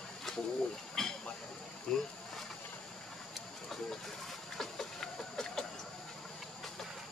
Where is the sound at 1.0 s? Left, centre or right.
Centre.